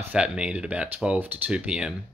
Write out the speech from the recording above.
Fat meat at about 12 to 2 p.m.